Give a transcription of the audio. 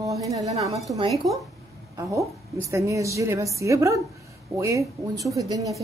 هو هنا اللي أنا عملته معاكم اهو، مستنيه الجيلي بس يبرد وإيه ونشوف الدنيا فيها.